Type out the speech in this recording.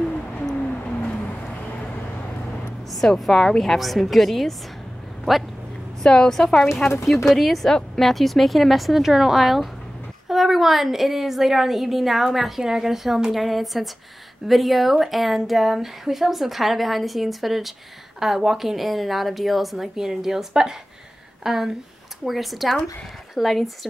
So far we have some goodies. What? So far we have a few goodies. Oh, Matthew's making a mess in the journal aisle. Hello everyone, it is later on in the evening now. Matthew and I are going to film the 99 cents video, and we filmed some kind of behind the scenes footage, walking in and out of deals and like being in deals, but we're going to sit down. The lighting system